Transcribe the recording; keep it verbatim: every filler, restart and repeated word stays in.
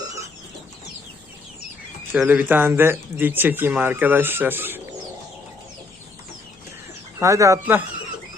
Şöyle bir tane de dik çekeyim arkadaşlar. Haydi atla.